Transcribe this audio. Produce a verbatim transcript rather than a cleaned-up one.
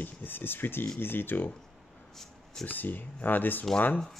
It's, it's pretty easy to, to see. Uh, this one.